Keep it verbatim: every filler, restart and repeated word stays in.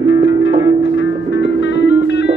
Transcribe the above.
(no speech)